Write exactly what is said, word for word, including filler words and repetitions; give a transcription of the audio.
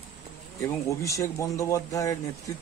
এবং অভিষেক বন্দ্যোপাধ্যায়ের নেতৃত্বে।